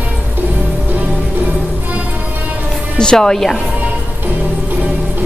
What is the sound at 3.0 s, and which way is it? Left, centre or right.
Speech, centre.